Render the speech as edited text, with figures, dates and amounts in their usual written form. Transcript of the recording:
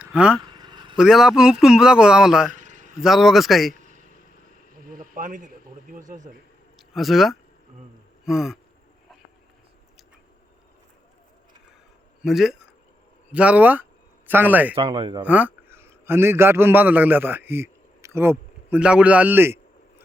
हां, पण याला आपण उपटून दाखव आम्हाला जारवा कसं काय. म्हणजे याला पाणी दिलं, थोडे दिवस जास्त झाले. असं का? हां, म्हणजे जारवा चांगला आहे. चांगला आहे जरा. हां, आणि गाठ पण बांधायला लागले आता ही रोप, म्हणजे लागवडीला आलेलं आहे.